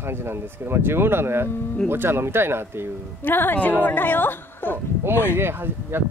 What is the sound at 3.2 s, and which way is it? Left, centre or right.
A woman's voice, left.